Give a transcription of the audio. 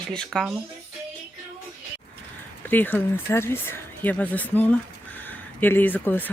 Ліжками. Приїхали на сервіс, Єва заснула. Я її заколисала.